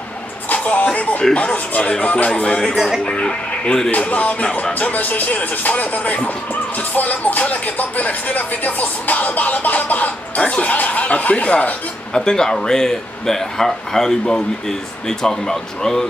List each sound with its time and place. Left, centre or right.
0.5 s music: left
1.3 s speech: left
3.9 s speech: left; by 16.1 s centre